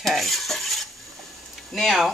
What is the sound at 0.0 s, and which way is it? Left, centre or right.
Cutlery, centre.